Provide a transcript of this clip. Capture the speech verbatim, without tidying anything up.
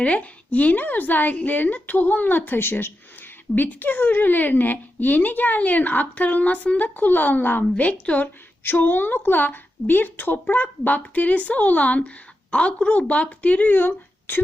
Yeni özelliklerini tohumla taşır. Bitki hücrelerine yeni genlerin aktarılmasında kullanılan vektör çoğunlukla bir toprak bakterisi olan Agrobacterium.